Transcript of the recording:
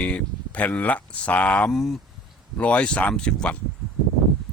แผ่นละ 330 วัตต์